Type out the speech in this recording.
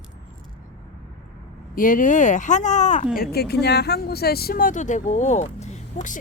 얘를 하나 이렇게 그냥 한 곳에 심어도 되고 혹시.